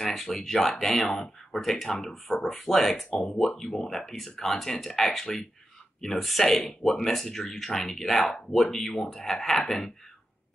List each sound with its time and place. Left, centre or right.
0.0 s a sound: centre
0.3 s speech: centre
3.1 s speech: left
3.4 s speech: centre